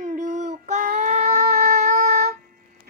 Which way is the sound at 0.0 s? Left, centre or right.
Right.